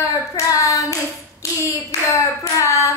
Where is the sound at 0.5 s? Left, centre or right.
Left.